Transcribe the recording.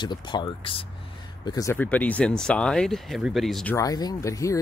To the parks, because everybody's inside, everybody's driving, but here